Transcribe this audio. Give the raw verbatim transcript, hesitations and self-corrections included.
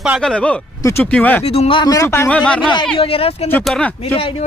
पागल है वो, तू चुप क्यों है? अभी दूंगा। मेरा तू चुप क्यों है? मारना। आईडी वगैरह उसके अंदर। चुप करना, चुप।